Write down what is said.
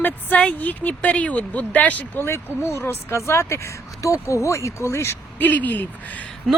Це їхній період, бо де ж і коли кому розказати, хто кого і коли шпілівілів.